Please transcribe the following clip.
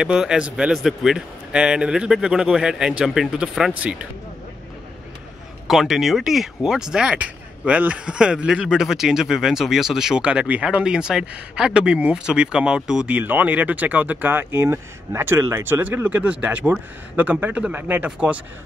As well as the Kwid, and in a little bit we're going to go ahead and jump into the front seat. Continuity? What's that? Well, a little bit of a change of events over here. So the show car that we had on the inside had to be moved. So we've come out to the lawn area to check out the car in natural light. So let's get a look at this dashboard. Now compared to the Magnite, of course,